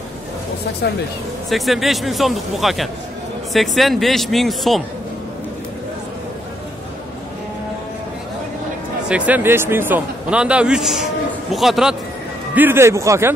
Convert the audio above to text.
85. 85 000 сомдук бука экен. 85 000 сом. 85 000 сом. Мынанда 3 бука турат. Бирдей бука экен.